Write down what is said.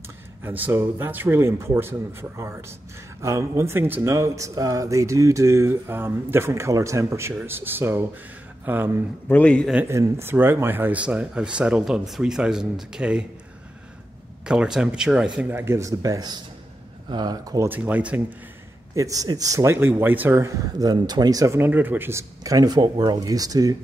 And so that's really important for art. One thing to note, they do different color temperatures. So really, throughout my house, I've settled on 3000K color temperature. I think that gives the best quality lighting. It's slightly whiter than 2700, which is kind of what we're all used to.